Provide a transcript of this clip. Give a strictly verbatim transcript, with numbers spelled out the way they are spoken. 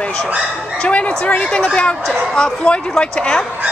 Joanne, is there anything about uh, Floyd you'd like to add?